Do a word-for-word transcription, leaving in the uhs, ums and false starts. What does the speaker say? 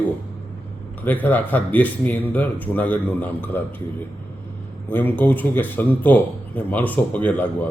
ખરેખર આખા દેશની અંદર જુનાગઢનું નામ ખરાબ થયું છે. હું એમ કહું છું કે સંતો અને માણસો પગે લાગવા.